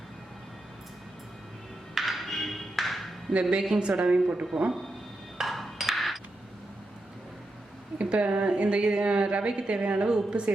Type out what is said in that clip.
இந்த பேக்கிங் சோடாவையும் போட்டுக்குவோம். இப்போ இந்த ரவைக்கு தேவையான அளவு உப்பு.